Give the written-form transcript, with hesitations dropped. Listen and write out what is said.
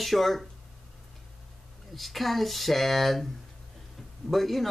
Short, it's kind of sad, but